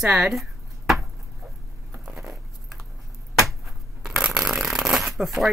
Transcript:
Said before I